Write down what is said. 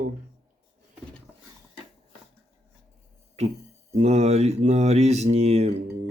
Тут на різні.